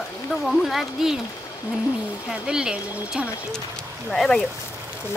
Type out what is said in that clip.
ဒိၣ်ပိာ်မုၣ်အဒံၣ် နမံၤခါတလဲၤလၢနကၢ်နီၤ. အဲၣ်ဘၣ်ယိၣ်,